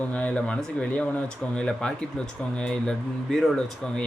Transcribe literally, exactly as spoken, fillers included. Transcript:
இல்லை மனசுக்கு வெளியே வேணால் வச்சுக்கோங்க, இல்லை பாக்கெட்டில் வச்சுக்கோங்க, இல்லை பீரோவில் வச்சுக்கோங்க.